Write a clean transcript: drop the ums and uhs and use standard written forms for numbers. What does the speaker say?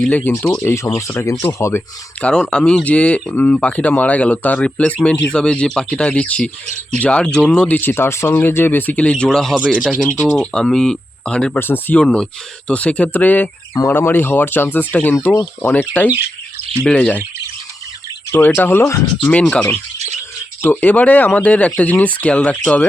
দিলে কিন্তু এই সমস্যাটা কিন্তু হবে। কারণ আমি যে পাখিটা মারা গেল তার রিপ্লেসমেন্ট হিসাবে যে পাখিটা দিচ্ছি, যার জন্য দিচ্ছি, তার সঙ্গে যে বেসিক্যালি জোড়া হবে এটা কিন্তু আমি 100% শিওর নই। তো সেক্ষেত্রে মারামারি হওয়ার চান্সেসটা কিন্তু অনেকটাই বেড়ে যায়। তো এটা হলো মেন কারণ। তো এবারে আমাদের একটা জিনিস খেয়াল রাখতে হবে।